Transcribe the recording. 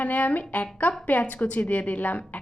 এখানে আমি 1 কাপ পেঁয়াজ কুচি দিয়ে দিলাম।